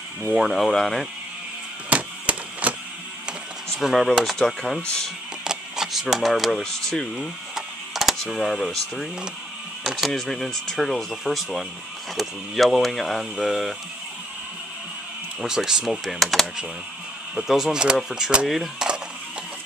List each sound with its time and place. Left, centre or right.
0.3 s speech: centre
0.7 s speech: centre
1.9 s a sound: right
3.7 s speech: centre
5.4 s a sound: centre
6.6 s speech: centre
7.2 s a sound: centre
8.4 s speech: centre
9.8 s speech: centre
15.4 s speech: centre